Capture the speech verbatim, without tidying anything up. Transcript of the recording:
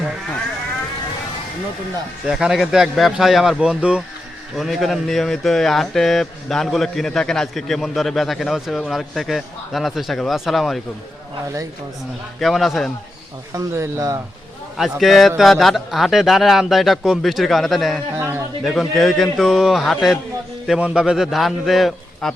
নতুন না। তো এখানে কিন্তু এক ব্যবসায়ী আমার বন্ধু, উনি কিন্তু নিয়মিত এই হাটে ধানগুলো কিনে থাকেন। আজকে কেমন দরে বেচা কেনা হচ্ছে ওনার থেকে জানার চেষ্টা করবো। আসসালামু আলাইকুম। ওয়ালাইকুম আসসালাম। কেমন আছেন? আলহামদুলিল্লাহ। আজকে তো ধান- হাটে ধানের আমদানিটা কম বৃষ্টির কারণে, তাই না? হ্যাঁ। দেখুন কেউ কিন্তু হাটে তেমন ভাবে যে ধান যে।